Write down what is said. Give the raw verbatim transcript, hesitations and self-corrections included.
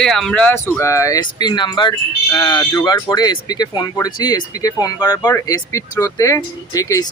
আমরা এসপির নাম্বার জোগাড় করে এসপিকে ফোন করেছি। এসপিকে ফোন করার পর এসপির থ্রোতে এই কেস।